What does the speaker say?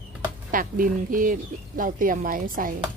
ตักดินที่เราเตรียมไว้ใส่